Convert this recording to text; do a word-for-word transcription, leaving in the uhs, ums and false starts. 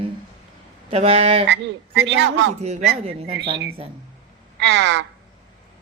แต่ว่า อันนี้ คิดว่ามันสิถูกแล้วเดี๋ยวนี้คันฝันจั่งซั้น อ่า